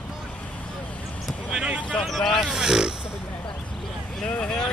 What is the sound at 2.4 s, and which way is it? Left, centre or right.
Pig, right.